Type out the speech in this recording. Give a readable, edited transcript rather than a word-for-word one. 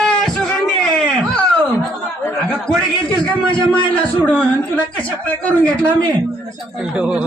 सुगंधी, अगं कुठे गेलतीस का माझ्या मायला सोडून? तुला कशा पाय करून घेतला मी?